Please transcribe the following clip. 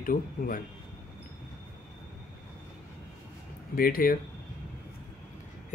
2, 1. Wait here.